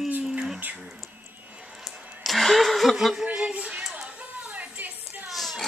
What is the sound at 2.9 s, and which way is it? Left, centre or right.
Speech, centre.